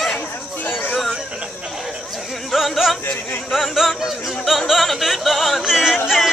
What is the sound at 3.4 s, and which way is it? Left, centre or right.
Yodeling, centre.